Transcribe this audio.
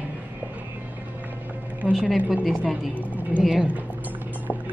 Where should I put this, Daddy? Over here?